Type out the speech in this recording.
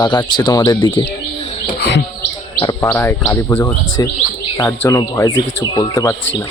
তাকাচ্ছে তোমাদের দিকে। আর পাড়ায় কালী পুজো হচ্ছে, তার জন্য ভয়েসে কিছু বলতে পারছি না।